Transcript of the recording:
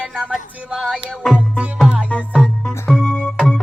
நமச்சிவாய ஓம் சிவாய.